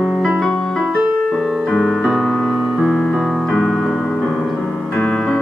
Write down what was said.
(no speech)